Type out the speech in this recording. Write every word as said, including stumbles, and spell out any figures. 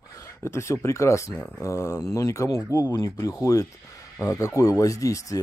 Это все прекрасно, но никому в голову не приходит, какое воздействие.